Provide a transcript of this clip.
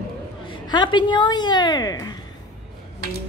Happy New Year!